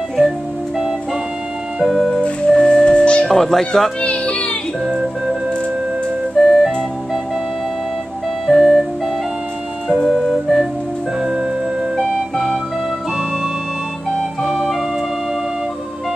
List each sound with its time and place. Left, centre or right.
1.8 s music: centre
2.2 s music: centre
3.3 s speech: centre
4.0 s child singing: left
6.4 s music: centre
8.5 s music: centre
10.0 s music: centre
12.0 s music: centre
14.5 s music: centre